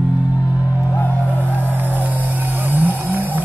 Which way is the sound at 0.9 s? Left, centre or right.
Left.